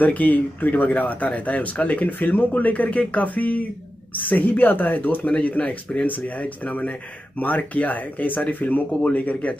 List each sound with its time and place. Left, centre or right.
0.0 s a man's voice: left
6.0 s a man's voice: left